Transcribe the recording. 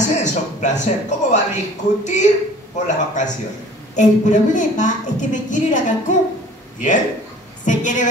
Son un placer. ¿Cómo va a discutir por las vacaciones? El problema es que me quiero ir a Cancún. ¿Y él? Se quiere.